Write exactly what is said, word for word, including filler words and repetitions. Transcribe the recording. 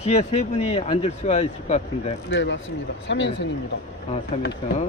뒤에 세 분이 앉을 수가 있을 것 같은데. 네, 맞습니다. 삼 인승입니다. 아, 삼 인승.